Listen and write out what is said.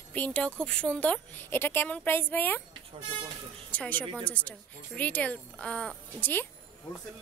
প্রিন্টটাও খুব সুন্দর। এটা কেমন প্রাইস ভাইয়া? 650 টাকা রিটেল। জি।